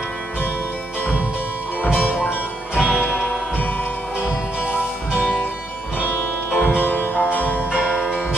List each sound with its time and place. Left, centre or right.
2.8 s music: left
5.9 s music: left
6.5 s music: left